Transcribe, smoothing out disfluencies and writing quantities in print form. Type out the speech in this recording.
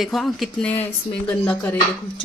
देखो कितने इसमें गंदा करे, देखो।